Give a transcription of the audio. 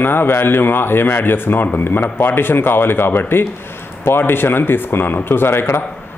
వాల్యూమా ఏం యాడ్ చేస్తున్నావు అంటుంది. మనకు పార్టీషన్ కావాలి కాబట్టి పార్టీషన్ అని తీసుకున్నాను. చూసారా ఇక్కడ.